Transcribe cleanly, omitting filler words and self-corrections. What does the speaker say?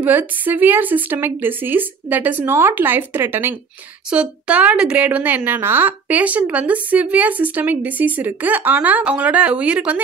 With severe systemic disease that is not life threatening. So third grade வந்து என்னன்னா, patient வந்து severe systemic disease இருக்குது, ஆனால் அவங்களோட உயிருக்கு வந்து